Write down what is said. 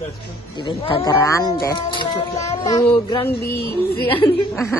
Diventa grande. Oh, grandissima.